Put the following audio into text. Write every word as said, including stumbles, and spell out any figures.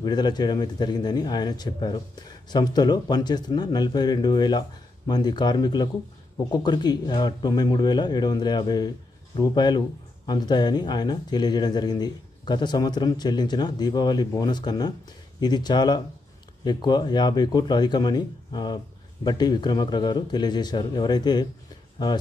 విడుదల చేయడం అయితే జరిగిందని ఆయన చెప్పారు. సంస్థలో పనిచేస్తున్న నలభై రెండు వేల మంది కార్మికులకు ఒక్కొక్కరికి తొంభై మూడు వేల ఏడు వందల యాభై రూపాయలు అందుతాయని ఆయన తెలియజేయడం జరిగింది. గత సంవత్సరం చెల్లించిన దీపావళి బోనస్ కన్నా ఇది చాలా ఎక్కువ, యాభై కోట్లు అధికమని భట్టి విక్రమార్క గారు తెలియజేశారు. ఎవరైతే